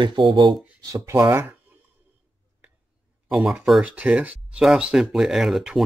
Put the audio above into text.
24 volt supply on my first test, so I've simply added a